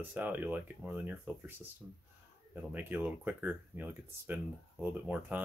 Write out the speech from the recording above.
This out, you'll like it more than your filter system. It'll make you a little quicker and you'll get to spend a little bit more time.